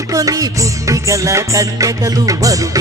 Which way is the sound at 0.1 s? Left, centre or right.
Right.